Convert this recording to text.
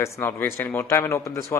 Let's not waste any more time and open this one.